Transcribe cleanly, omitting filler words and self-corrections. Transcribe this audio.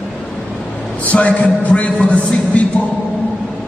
So I can pray for the sick people.